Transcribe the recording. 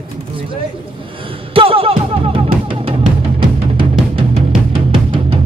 Go!